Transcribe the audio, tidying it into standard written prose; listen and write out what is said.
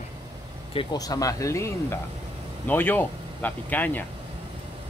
Qué cosa más linda. No yo, la picaña.